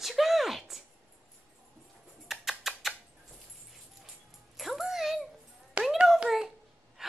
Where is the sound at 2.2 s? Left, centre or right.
Centre.